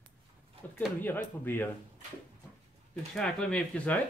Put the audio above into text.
Dat kunnen we hier uitproberen. Dus ik schakel hem eventjes uit.